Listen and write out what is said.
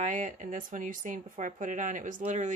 It, and this one you've seen before I put it on. It was literally